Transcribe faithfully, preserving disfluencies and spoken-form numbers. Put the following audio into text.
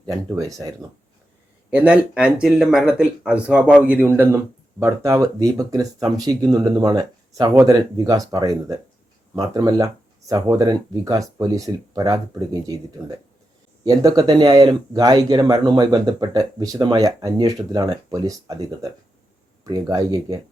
രണ്ട് വയസ്സായിരുന്നു. എന്നാൽ ആഞ്ചലിന്റെ മരണത്തിൽ അസ്വാഭാവികതയുണ്ടെന്നും ഭർത്താവ് ദീപക്കിനെ സംശയിക്കുന്നുണ്ടെന്നുമാണ് സഹോദരൻ വികാസ് പറയുന്നത്. മാത്രമല്ല, സഹോദരൻ വികാസ് പോലീസിൽ പരാതിപ്പെടുകയും ചെയ്തിട്ടുണ്ട്. എന്തൊക്കെ തന്നെയായാലും ഗായികയുടെ മരണവുമായി ബന്ധപ്പെട്ട് വിശദമായ അന്വേഷണത്തിലാണ് പോലീസ് അധികൃതർ. പ്രിയ ഗായികയ്ക്ക്.